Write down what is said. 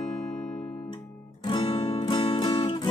(no speech)